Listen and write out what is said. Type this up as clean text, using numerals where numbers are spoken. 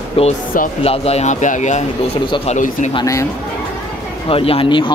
Dosa plaza यहाँ पे आ गया है, डोसा डोसा खा लो जिसने खाना है। और यहाँ।